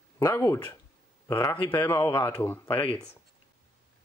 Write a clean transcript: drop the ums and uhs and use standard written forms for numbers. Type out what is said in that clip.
Na gut, Brachypelma auratum. Weiter geht's.